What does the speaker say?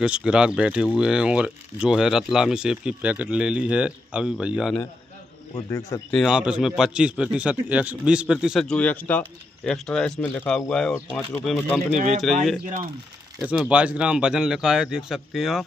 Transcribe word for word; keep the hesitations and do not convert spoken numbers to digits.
कुछ ग्राहक बैठे हुए हैं और जो है रतलामी सेब की पैकेट ले ली है अभी भैया ने। और देख सकते हैं आप इसमें पच्चीस प्रतिशत बीस प्रतिशत जो एक्स्ट्रा एक्स्ट्रा इसमें लिखा हुआ है और पाँच रुपये में कंपनी बेच रही है। इसमें बाईस ग्राम वजन लिखा है, देख सकते हैं आप।